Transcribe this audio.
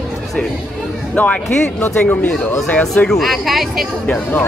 Sí. No, aquí no tengo miedo, o sea, seguro. Acá es seguro. Bien, no.